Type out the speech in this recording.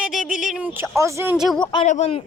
Edebilirim ki az önce bu arabanın